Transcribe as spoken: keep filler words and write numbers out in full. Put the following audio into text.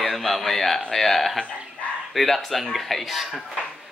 Yan mamaya. Kaya relax lang, guys.